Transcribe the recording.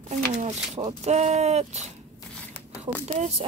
And then let's fold that. Fold this.